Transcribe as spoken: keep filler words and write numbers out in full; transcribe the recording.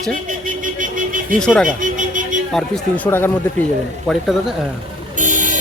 তিনশো টাকা per piece, তিনশো টাকার মধ্যে পেয়ে যাবেন। পরেরটা দাদা, হ্যাঁ।